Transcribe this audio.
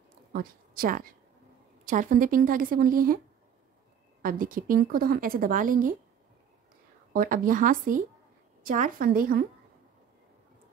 और 4 फंदे पिंक धागे से बुन लिए हैं। अब देखिए पिंक को तो हम ऐसे दबा लेंगे और अब यहाँ से 4 फंदे हम।